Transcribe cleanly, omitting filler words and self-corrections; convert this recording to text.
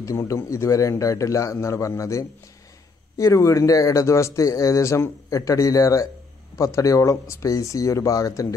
ബുദ്ധിമുട്ടും ഇതുവരെ ഉണ്ടായിട്ടില്ല എന്നാണ് പറഞ്ഞത്. ഈ ഒരു വീടിന്റെ ഇടതുവശത്ത് ഏകദേശം 8 അടിയിലേറെ 10 അടിയോളം സ്പേസ് ഈ ഒരു ഭാഗത്തുണ്ട്.